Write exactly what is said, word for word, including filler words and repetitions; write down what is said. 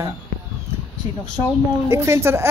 Ziet nog zo mooi Ik vind er.